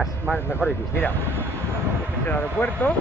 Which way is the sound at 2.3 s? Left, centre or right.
Left.